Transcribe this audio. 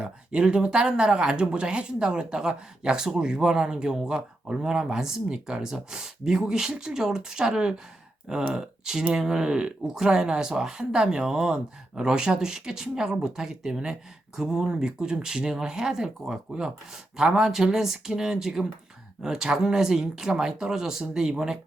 예를 들면 다른 나라가 안전보장 해준다 그랬다가 약속을 위반하는 경우가 얼마나 많습니까? 그래서 미국이 실질적으로 투자를 진행을 우크라이나에서 한다면 러시아도 쉽게 침략을 못하기 때문에 그 부분을 믿고 좀 진행을 해야 될 것 같고요. 다만 젤렌스키는 지금 자국 내에서 인기가 많이 떨어졌었는데 이번에